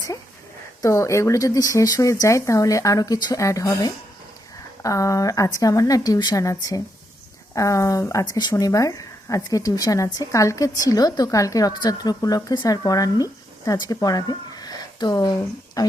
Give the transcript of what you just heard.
তো এগুলো যদি শেষ হয়ে যায় তাহলে আরও কিছু অ্যাড হবে। আর আজকে আমার না টিউশন আছে, আজকে শনিবার, আজকে টিউশন আছে। কালকে ছিল, তো কালকে রথযাত্রা উপলক্ষে স্যার পড়াননি, তো আজকে পড়াবে। তো আমি